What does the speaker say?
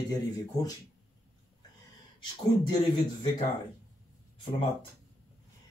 Dériver كلشي. شكون dérivée de v carré في ال maths؟